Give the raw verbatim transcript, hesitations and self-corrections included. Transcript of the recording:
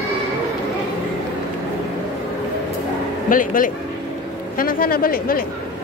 Balik, balik. Sana, sana, balik, balik.